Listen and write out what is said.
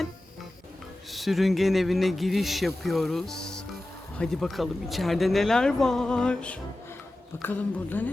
Sürüngen evine giriş yapıyoruz. Hadi bakalım içeride neler var. Bakalım burada ne?